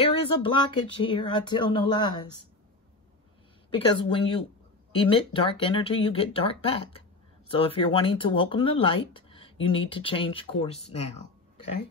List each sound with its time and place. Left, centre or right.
0.0 s speech: centre
3.7 s speech: centre